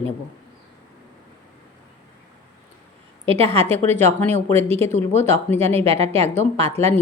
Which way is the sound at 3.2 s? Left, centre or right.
Right.